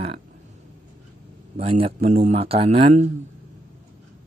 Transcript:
Banyak menu makanan.